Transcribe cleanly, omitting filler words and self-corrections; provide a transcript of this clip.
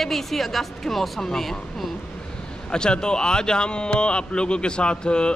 भी इसी अगस्त के मौसम में है। अच्छा, तो आज हम आप लोगों के साथ।